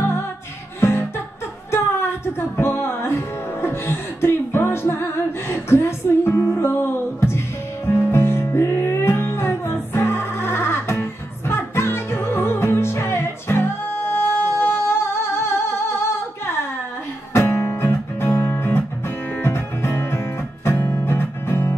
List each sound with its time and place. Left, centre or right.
0.7 s music: left
17.3 s music: left